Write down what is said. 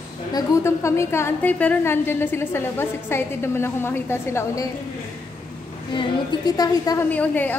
Nagutom kami kaantay pero nandyan na sila sa labas. Excited naman ako makita sila uli. Ayan, magkikita-kita kami uli.